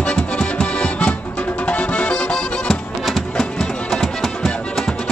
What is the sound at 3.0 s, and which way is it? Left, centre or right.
Music, centre.